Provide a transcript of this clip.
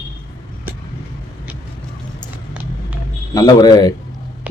நல்ல ஒரு